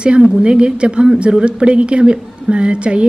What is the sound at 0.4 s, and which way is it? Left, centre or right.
A woman's voice, right.